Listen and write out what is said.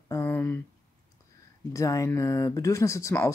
deine Bedürfnisse zum